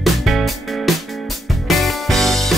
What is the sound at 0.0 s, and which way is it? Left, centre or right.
Music, centre.